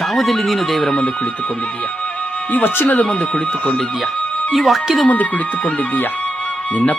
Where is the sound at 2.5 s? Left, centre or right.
Left.